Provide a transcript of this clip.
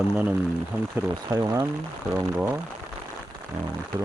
건너는 형태로 사용한 그런 거, 그런.